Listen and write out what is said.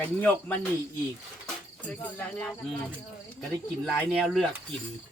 ก็ยกมานี่อีก ได้กินหลายแนว ก็ได้กินหลายแนวเลือกกิน